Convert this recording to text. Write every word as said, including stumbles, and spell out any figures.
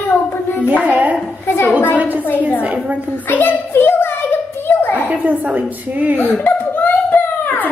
Open it. Yeah. But we'll do it just here so everyone can see. I can feel it. I can feel it. I can feel something too. The blind bag.